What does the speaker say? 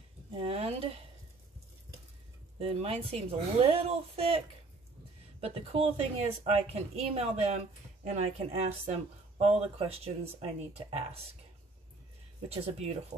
And then mine seems a little thick, but the cool thing is I can email them and I can ask them all the questions I need to ask, which is a beautiful